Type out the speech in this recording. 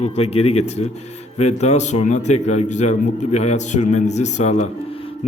Geri getirir ve daha sonra tekrar güzel, mutlu bir hayat sürmenizi sağlar.